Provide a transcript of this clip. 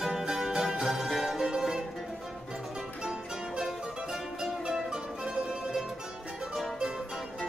(no speech)